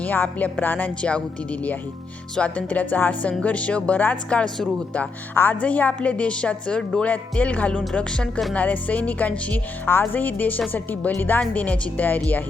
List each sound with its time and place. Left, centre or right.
0.0 s speech: centre
2.3 s speech: centre